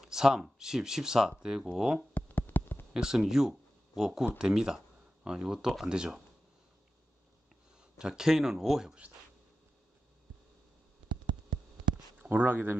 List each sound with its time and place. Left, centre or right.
0.0 s speech: centre
2.1 s a sound: left
2.9 s speech: centre
8.0 s speech: centre
12.2 s speech: right